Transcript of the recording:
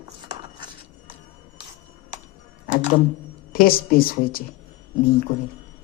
একদম face face হয়েছে মিহি করে।